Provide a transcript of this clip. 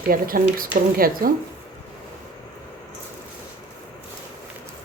याला छान मिक्स करून घ्यायचं.